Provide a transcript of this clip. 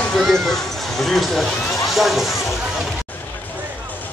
De eerste Schijndel.